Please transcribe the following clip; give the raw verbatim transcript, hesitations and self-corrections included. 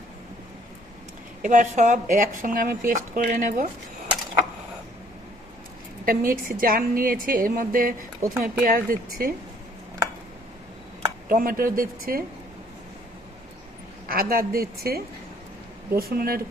এবার সব একসঙ্গে আমি পেস্ট করে নেব। একটা মিক্সি জার নিয়েছি, এর মধ্যে প্রথমে পেঁয়াজ দিচ্ছি, টমেটো দিচ্ছি, আদা দিচ্ছি, রসুনের।